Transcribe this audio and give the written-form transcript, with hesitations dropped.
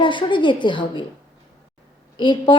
আসরে যেতে হবে। এরপর।